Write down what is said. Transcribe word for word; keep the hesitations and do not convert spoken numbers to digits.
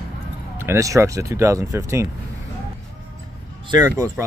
And this truck's a two thousand fifteen. Cerakote is probably